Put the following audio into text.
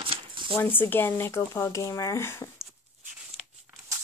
Once again, Nekopaw Gamer.